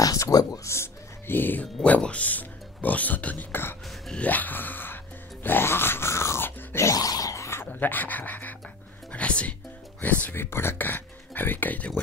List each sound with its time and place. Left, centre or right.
0.2 s speech: left
1.2 s speech: left
1.9 s speech: left
4.2 s music: left
6.8 s a sound: left
7.6 s speech: left
9.1 s music: left
10.0 s speech: left
10.3 s speech: left